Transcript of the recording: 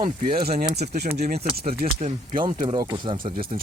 Wątpię, że Niemcy w 1945 roku, czy tam